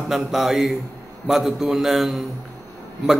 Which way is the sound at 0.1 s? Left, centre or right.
Centre.